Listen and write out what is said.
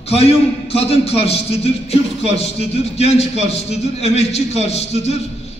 Kayyum kadın karşıtıdır, Kürt karşıtıdır, genç karşıtıdır, emekçi karşıtıdır.